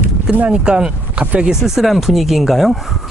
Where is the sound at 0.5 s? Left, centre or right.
Right.